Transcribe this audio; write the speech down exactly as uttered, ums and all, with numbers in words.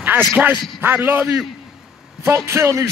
As Christ, I love you. Folk kill these.